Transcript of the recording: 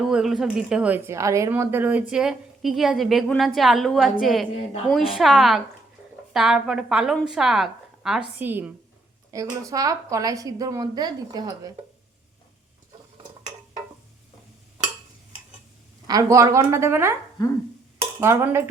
এগুলো সব দিতে হয়েছে। আর এর মধ্যে রয়েছে কি কি আছে? বেগুন আছে, আলু আছে, পুঁই শাক, তারপরে পালং শাক আর শিম। এগুলো সব কলাই সিদ্ধর মধ্যে দিতে হবে। আর গরগন্ডা দেবে না? গরগন্ডা একটু।